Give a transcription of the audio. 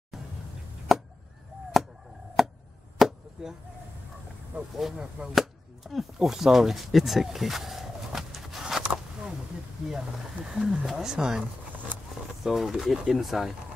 Oh, sorry. It's okay. It's fine. So we eat inside.